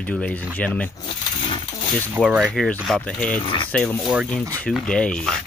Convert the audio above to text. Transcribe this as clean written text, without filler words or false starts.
Do, ladies and gentlemen. This boy right here is about to head to Salem, Oregon today.